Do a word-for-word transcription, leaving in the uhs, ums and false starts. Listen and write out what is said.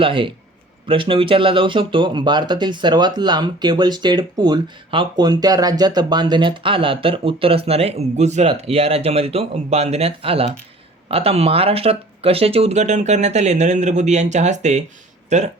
आहे. प्रश्न विचारला जाऊ शकतो, भारतातील सर्वात लांब केबल स्टेड पूल हा कोणत्या राज्यात बांधण्यात आला? तर उत्तर असणार आहे गुजरात या राज्यामध्ये तो बांधण्यात आला. आता महाराष्ट्रात कशाचे उद्घाटन करण्यात आले नरेंद्र मोदी यांच्या हस्ते? तर